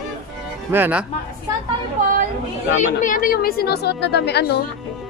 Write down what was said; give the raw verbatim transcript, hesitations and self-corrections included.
Maya na? Saan tayo, Paul? Yung may ano yung may sinusuot na dami, ano?